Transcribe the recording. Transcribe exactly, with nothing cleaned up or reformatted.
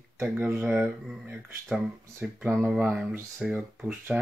Tego, że jakoś tam sobie planowałem, że sobie odpuszczę.